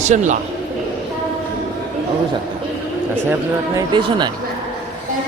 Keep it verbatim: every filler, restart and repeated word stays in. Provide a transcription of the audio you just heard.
स्टेशनला. बघू शकता, कसं आहे आपलं रत्नागिरी स्टेशन आहे.